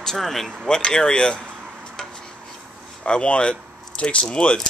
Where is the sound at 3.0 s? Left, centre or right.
Centre.